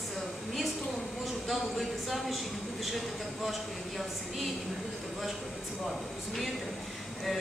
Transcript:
В місто, може вдало вийти заміж і не буде жити так важко, як я в селі, і не буде так важко працювати. Розумієте?